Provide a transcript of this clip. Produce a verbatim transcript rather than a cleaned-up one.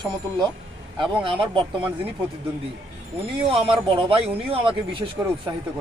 সমতুল্য এবং আমার বর্তমান যিনি প্রতিদ্বন্দ্বী উনিও আমার বড় ভাই, উনিও আমাকে বিশেষ করে উৎসাহিত।